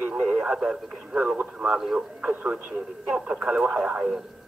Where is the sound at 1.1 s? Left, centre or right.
Right.